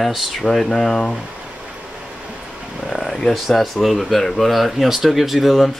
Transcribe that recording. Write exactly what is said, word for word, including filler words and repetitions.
Right now. I guess that's a little bit better, but uh, you know, still gives you the little